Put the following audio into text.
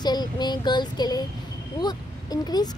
में गर्ल्स के लिए वो इंक्रीज।